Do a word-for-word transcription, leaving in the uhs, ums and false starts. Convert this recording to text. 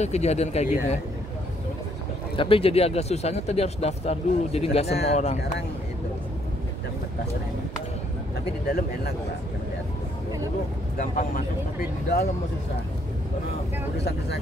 Kejadian kayak gini ya. Tapi jadi agak susahnya tadi harus daftar dulu, jadi nggak semua orang. Sekarang itu dapat tasnya. Tapi di dalam enak, Pak, terlihat. Dulu gampang masuk, tapi di dalam susah. Karena urusan.